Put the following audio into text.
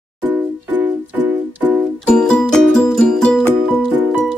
(no speech)